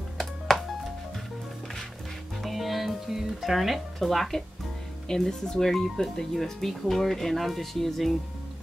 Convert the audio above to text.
And you turn it to lock it. And this is where you put the USB cord, and I'm just using